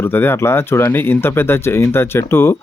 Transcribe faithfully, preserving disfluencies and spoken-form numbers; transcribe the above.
జరుగుతుంది. అట్లా చూడండి, ఇంత పెద్ద ఇంత చెట్టు.